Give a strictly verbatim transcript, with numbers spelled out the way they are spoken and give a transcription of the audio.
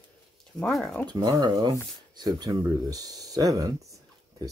Tomorrow. Tomorrow, September the seventh, because